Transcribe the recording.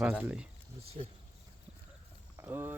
বাজলেই।